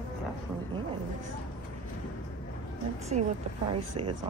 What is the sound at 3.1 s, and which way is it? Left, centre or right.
Speech, right.